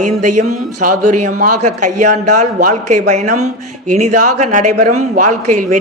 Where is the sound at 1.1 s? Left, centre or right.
Right.